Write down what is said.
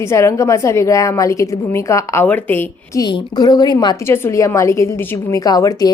तिचा रंग माझा वेगळा या मालिकेतील भूमिका आवडते की घरोघरी मातीच्या चुली या मालिकेतील तिची भूमिका आवडते?